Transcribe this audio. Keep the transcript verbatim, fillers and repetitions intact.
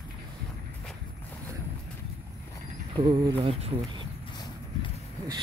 ফুল আর ফুল।